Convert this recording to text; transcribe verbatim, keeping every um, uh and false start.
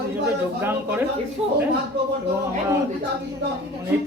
পুজোতে যোগদান করে, হ্যাঁ, এবং আমরা মানে।